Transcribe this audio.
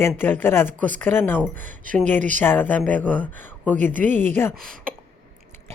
ಅಂತ ಹೇಳ್ತಾರೆ. ಅದಕ್ಕೋಸ್ಕರ ನಾವು ಶೃಂಗೇರಿ ಶಾರದಾಂಬೆಗೆ ಹೋಗಿದ್ವಿ. ಈಗ.